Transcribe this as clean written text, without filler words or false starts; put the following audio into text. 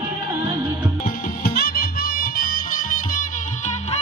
(no speech)